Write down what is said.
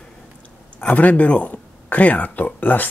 Avrebbero creato la